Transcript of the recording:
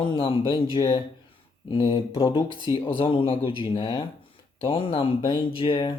On nam będzie produkcji ozonu na godzinę, to on nam będzie.